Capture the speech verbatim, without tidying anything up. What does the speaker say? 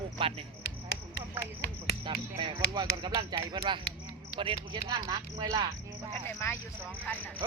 ปลูกปัดนี่ จับแปรคนไหวก่อนกำลังใจเพิ่นว่า ประเด็นผู้เขียนงานหนักเมื่อยล่า ท่านได้มาอยู่สองคันน่ะ